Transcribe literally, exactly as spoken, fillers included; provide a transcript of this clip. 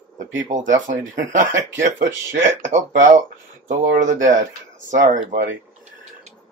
The people definitely do not give a shit about the Lord of the Dead. Sorry, buddy.